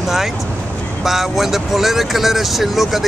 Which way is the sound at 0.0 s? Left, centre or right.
Centre.